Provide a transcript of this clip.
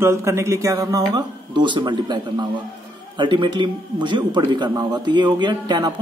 12 करने के लिए क्या करना होगा, 2 से मल्टीप्लाई करना होगा, अल्टीमेटली मुझे ऊपर भी करना होगा। तो ये हो गया 10।